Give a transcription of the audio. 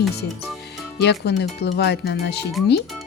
Місяць, як вони впливають на наші дні.